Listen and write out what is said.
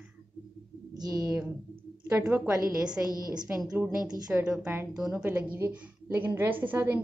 ये कटवर्क वाली लेस है, ये इसमें इंक्लूड नहीं थी, शर्ट और पैंट दोनों पे लगी हुई, लेकिन ड्रेस के साथ।